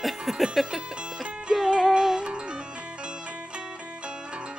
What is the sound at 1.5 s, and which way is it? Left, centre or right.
Speech, centre.